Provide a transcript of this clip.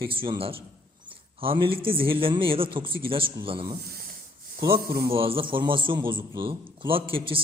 Enfeksiyonlar, hamilelikte zehirlenme ya da toksik ilaç kullanımı, kulak burun boğazda formasyon bozukluğu, kulak kepçesi.